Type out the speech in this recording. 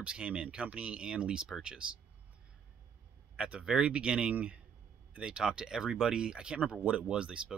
Came in, company and lease purchase. At the very beginning, they talked to everybody. I can't remember what it was they spoke.